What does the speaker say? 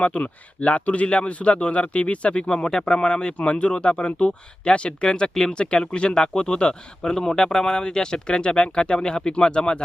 लातूर जिल्ह्यामध्ये सुद्धा 2023चा पीक विमा मोठ्या प्रमाणामध्ये मंजूर होता, परंतु त्या शेतकऱ्यांचा क्लेमचं कॅल्क्युलेशन दाखवत होतं, परंतु मोठ्या प्रमाणामध्ये त्या शेतकऱ्यांच्या बँक खात्यामध्ये हा पीक विमा जमा झाला.